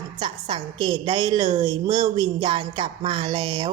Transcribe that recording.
จะสังเกตได้เลยเมื่อวิญญาณกลับมาแล้ว